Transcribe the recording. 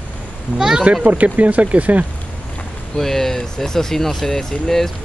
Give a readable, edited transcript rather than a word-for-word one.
¿Usted por qué piensa que sea? Pues eso sí no sé decirles.